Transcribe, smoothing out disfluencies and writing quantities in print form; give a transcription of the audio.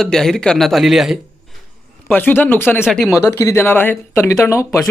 जाहीर करण्यात आलेली आहे. पशुधन नुकसानीसाठी मदत किती देणार आहेत? तर मित्रांनो, पशु